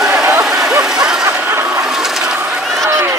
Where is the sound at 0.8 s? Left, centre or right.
Centre.